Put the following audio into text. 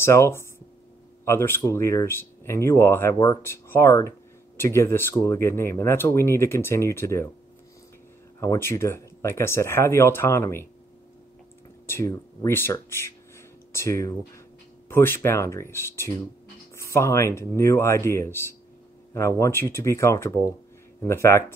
Myself, other school leaders, and you all have worked hard to give this school a good name, and that's what we need to continue to do. I want you to, like I said, have the autonomy to research, to push boundaries, to find new ideas. And I want you to be comfortable in the fact